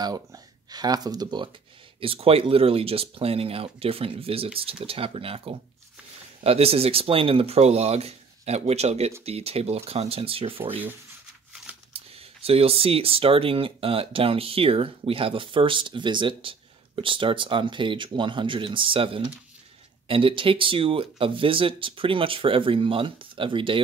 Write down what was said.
Half of the book is quite literally just planning out different visits to the Tabernacle. This is explained in the prologue, at which I'll get the table of contents here for you. So you'll see starting down here, we have a first visit, which starts on page 107, and it takes you a visit pretty much for every month, every day.